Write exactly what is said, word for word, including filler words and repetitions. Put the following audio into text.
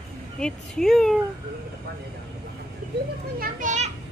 It's here. Itu udah mau nyampe.